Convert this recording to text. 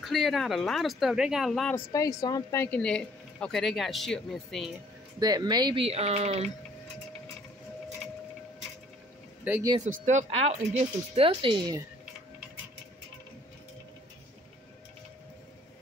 Cleared out a lot of stuff. They got a lot of space, so I'm thinking that, okay, they got shipments in. That maybe they get some stuff out and get some stuff in.